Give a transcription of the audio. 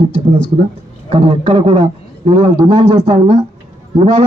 చెప్పదలుచుకున్నా. కానీ ఎక్కడ కూడా నేను వాళ్ళు డిమాండ్ చేస్తా ఉన్నా ఇవాళ.